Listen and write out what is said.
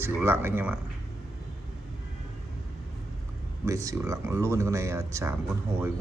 Xỉu lặng anh em ạ. Bệt xỉu lặng luôn. Con này trả một con hồi.